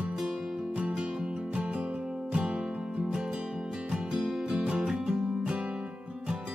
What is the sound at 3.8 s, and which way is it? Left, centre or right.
Music, centre.